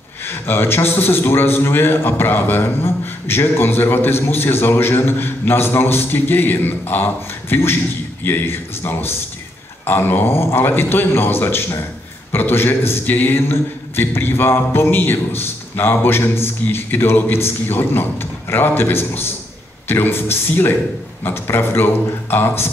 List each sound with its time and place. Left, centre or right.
0.2 s a man's voice: left